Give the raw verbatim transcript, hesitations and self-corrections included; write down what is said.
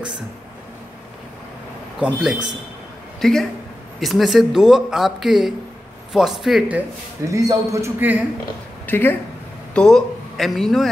Complex, ठीक है। इसमें से दो आपके phosphate release out हो चुके हैं, ठीक है। तो एमिनो।